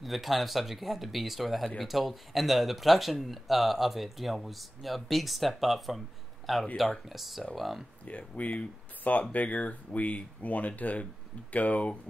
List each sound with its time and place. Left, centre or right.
0.0 s speech: centre
8.0 s speech: left